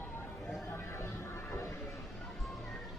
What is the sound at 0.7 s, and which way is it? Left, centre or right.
Music, left.